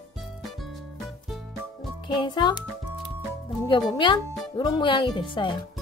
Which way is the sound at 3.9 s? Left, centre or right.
Centre.